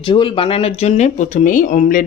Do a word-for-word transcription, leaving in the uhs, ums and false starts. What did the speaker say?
ঝোল বানানোর জন্যে প্রথমেই অমলেট।